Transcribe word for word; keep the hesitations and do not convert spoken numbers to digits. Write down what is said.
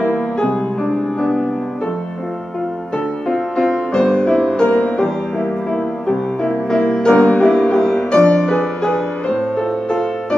(no speech)